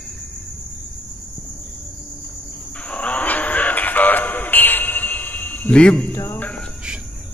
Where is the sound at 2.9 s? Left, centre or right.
Centre.